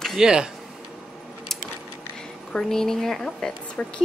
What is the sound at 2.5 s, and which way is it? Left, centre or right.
A woman's voice, centre.